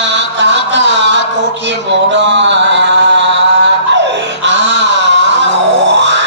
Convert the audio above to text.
காக்கா தூக்கி போடும்.